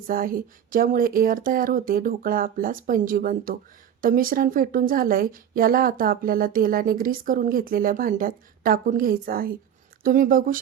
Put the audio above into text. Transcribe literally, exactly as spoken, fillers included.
आहे, ज्यामुळे एअर तयार होते, ढोकळा आपला स्पंजी बनतो. तर मिश्रण फेटून झालंय, याला आता आपल्याला तेलाने ग्रीस करून घेतलेल्या भांड्यात टाकून घ्यायचं आहे. तुम्ही बघू.